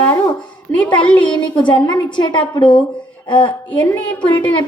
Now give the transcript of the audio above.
గారు, నీ తల్లి నీకు జన్మనిచ్చేటప్పుడు ఎన్ని పురిటి.